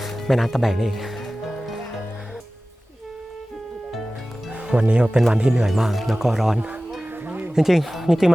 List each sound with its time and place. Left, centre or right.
0.0 s music: centre
4.5 s speech: right
7.0 s music: right
7.5 s speech: centre